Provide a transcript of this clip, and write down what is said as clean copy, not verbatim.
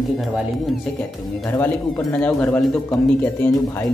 उनके घर वाले भी उनसे कहते होंगे। घर वाले के ऊपर ना जाओ, घर वाले तो कम भी कहते हैं, जो भाई।